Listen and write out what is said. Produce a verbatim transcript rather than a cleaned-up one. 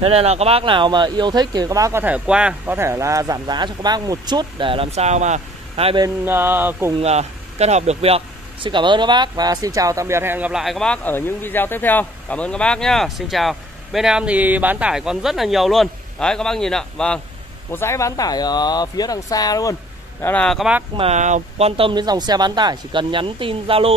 Thế nên là các bác nào mà yêu thích thì các bác có thể qua, có thể là giảm giá cho các bác một chút để làm sao mà hai bên cùng kết hợp được việc. Xin cảm ơn các bác và xin chào tạm biệt, hẹn gặp lại các bác ở những video tiếp theo. Cảm ơn các bác nhá. Xin chào. Bên em thì bán tải còn rất là nhiều luôn. Đấy các bác nhìn ạ. Vâng, một dãy bán tải ở phía đằng xa luôn. Đó là các bác mà quan tâm đến dòng xe bán tải chỉ cần nhắn tin Zalo.